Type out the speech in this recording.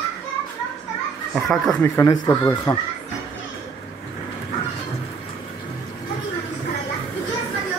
אחר כך ניכנס לבריכה.